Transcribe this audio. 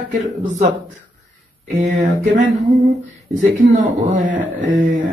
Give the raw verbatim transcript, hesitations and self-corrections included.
بالضبط. آه كمان هو زي كأنه آه.